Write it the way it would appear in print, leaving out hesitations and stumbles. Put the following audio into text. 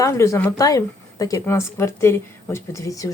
Ставлю, замотаю, так як у нас в квартирі, ось подивіться,